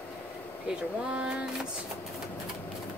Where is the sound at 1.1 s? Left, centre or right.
Centre.